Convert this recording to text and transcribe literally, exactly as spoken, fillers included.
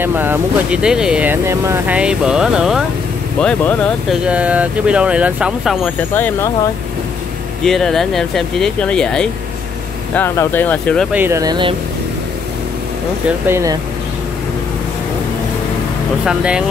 Em mà muốn coi chi tiết thì anh em hai bữa nữa, bữa hai bữa nữa từ cái video này lên sóng xong rồi sẽ tới em nó thôi. Chia ra để anh em xem chi tiết cho nó dễ. Đó, đầu tiên là xê ép i rồi nè anh em. Đó, xê ép i nè, màu xanh đen.